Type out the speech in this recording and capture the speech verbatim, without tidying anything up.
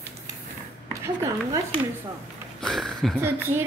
학교 안 가시면서. 저 뒤로.